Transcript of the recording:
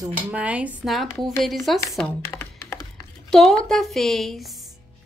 Mas na pulverização. Toda vez.